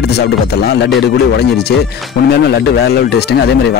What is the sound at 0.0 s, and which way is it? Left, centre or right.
Speech, left.